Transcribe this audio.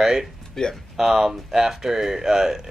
Right? Yeah. After.